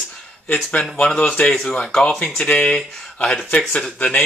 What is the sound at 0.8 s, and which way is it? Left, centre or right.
Speech, left.